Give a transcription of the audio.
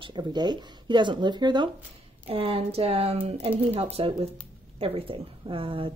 every day. He doesn't live here though, and he helps out with everything.